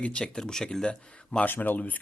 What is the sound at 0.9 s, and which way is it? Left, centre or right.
Speech, left.